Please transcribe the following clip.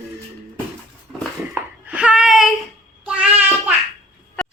Hi.